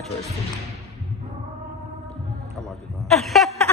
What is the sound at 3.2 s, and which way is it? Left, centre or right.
Chuckle, centre.